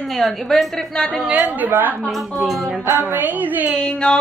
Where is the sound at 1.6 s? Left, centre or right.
Right.